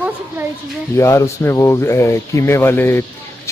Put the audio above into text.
कौन सी फ्राई चीज़ें? यार उसमें वो कीमे वाले।